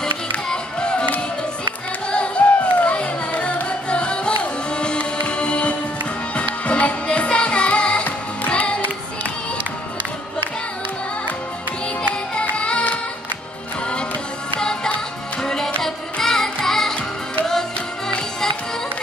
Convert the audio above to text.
ぎた愛しさを謝ろうと思う。ごめんねさま眩しい横顔を見てたら、ハートにそっと触れたくなった。僕のいたずら。